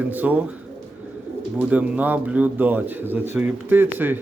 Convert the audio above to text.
Будемо наблюдати за цією птицею.